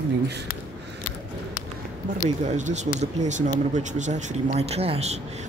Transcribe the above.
By the way, guys, this was the place in which was actually my class.